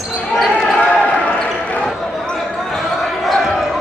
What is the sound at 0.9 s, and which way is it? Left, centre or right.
Basketball bounce, left.